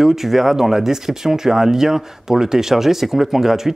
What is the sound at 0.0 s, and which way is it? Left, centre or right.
Speech, centre.